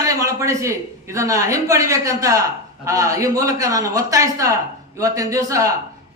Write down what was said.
ಒಳಪಡಿಸಿ ಇದನ್ನ ಹಿಂಪಡಿಬೇಕಂತ ಈ ಮೂಲಕ ನಾನು ಒತ್ತಾಯಿಸ್ತಾ ಇವತ್ತಿನ ದಿವಸ.